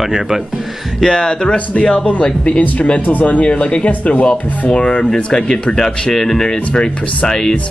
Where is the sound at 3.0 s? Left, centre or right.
Left.